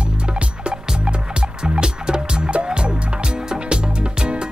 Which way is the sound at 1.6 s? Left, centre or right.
Right.